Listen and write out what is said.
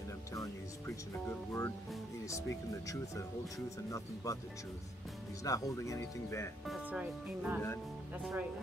And I'm telling you, he's preaching a good word. And he's speaking the truth, the whole truth, and nothing but the truth. He's not holding anything back. That's right. Amen. Amen. That's right.